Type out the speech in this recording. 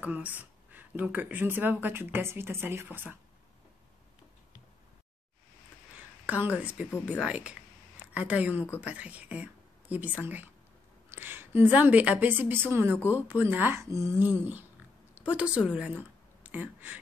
Commence. Donc, je ne sais pas pourquoi tu gaspilles ta salive pour ça. Congolese people be like, ata yo moko Patrick, eh, yebisa ngai. Nzambe apesi biso monoko mpona nini? Mpo tosolola, no? Eh?